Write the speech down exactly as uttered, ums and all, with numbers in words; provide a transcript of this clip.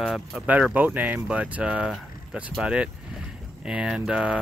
A better boat name, but uh, that's about it. And uh,